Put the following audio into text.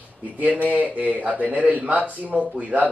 Y tiene a tener el máximo cuidado.